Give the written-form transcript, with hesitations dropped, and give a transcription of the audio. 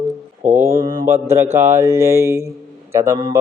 ఓం భద్రకాళ్యై కదంబ.